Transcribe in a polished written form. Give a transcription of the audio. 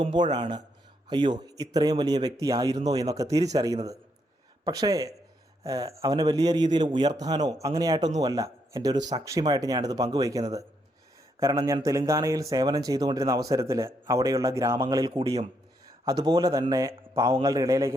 മ്പോഴാണ് അയ്യോ ഇത്രയും വലിയ വ്യക്തിയായിരുന്നോ എന്നൊക്കെ തിരിച്ചറിയുന്നത്. പക്ഷേ അവനെ വലിയ രീതിയിൽ ഉയർത്താനോ അങ്ങനെയായിട്ടൊന്നുമല്ല എന്റെ ഒരു സാക്ഷ്യമായിട്ട് ഞാനിത് പങ്കുവയ്ക്കുന്നത്. കാരണം ഞാൻ തെലുങ്കാനയിൽ സേവനം ചെയ്തുകൊണ്ടിരുന്ന അവസരത്തിൽ അവിടെയുള്ള ഗ്രാമങ്ങളിൽ കൂടിയും അതുപോലെ തന്നെ പാവങ്ങളുടെ ഇടയിലേക്ക്.